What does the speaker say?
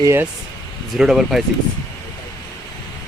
AS 0556.